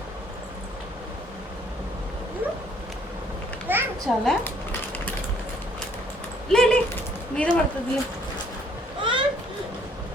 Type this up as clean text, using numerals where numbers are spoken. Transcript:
చాలా లే లే, మీద పడుతుంది లే.